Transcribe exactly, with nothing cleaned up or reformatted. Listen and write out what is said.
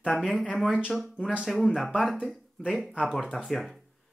También hemos hecho una segunda parte de aportaciones.